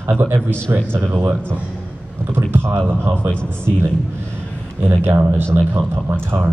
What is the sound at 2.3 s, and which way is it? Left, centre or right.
Speech, right.